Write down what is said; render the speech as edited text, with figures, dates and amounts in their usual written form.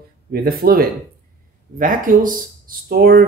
with the fluid. Vacuoles store